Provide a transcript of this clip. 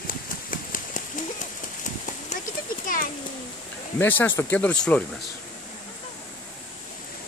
Μα κοίτα τι κάνει. Μέσα στο κέντρο της Φλώρινας.